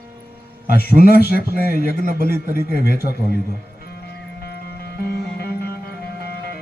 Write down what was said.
આ શુનઃશેપને યજ્ઞ બલિ તરીકે વેચાતો લીધો.